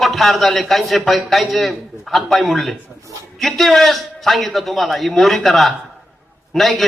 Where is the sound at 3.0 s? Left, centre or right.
Right.